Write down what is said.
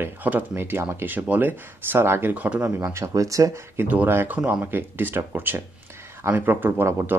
হঠাৎ মেয়েটি আমাকে এসে বলে, স্যার আগের ঘটনা মীমাংসা হয়েছে, কিন্তু ওরা এখনও আমাকে ডিস্টার্ব করছে। আমি প্রক্টর বরাবর।